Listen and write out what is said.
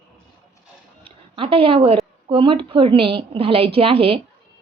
आता यावर कोमट फोडणी घालायची आहे.